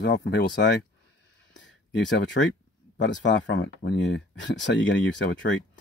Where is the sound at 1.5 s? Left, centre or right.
Left.